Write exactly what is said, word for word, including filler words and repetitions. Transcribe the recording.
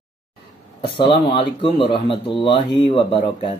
Assalamualaikum warahmatullahi wabarakatuh.